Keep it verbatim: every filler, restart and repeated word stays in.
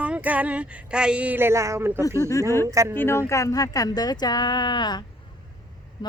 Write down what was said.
องกัน ไทยและลาวมันก็พี่น้องกัน พี่น้องกันฮักกันเด้อจ้า